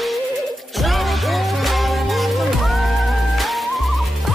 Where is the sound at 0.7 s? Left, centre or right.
Centre.